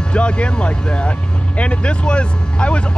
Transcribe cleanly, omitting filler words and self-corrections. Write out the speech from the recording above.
Dug in like that. And I was